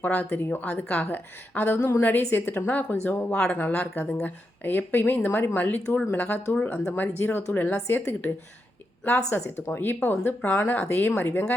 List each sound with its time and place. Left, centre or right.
0.0 s a woman's voice: left
3.3 s speech: centre
3.6 s a woman's voice: left
9.3 s speech: left